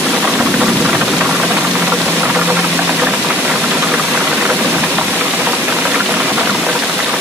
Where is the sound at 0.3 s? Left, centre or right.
Centre.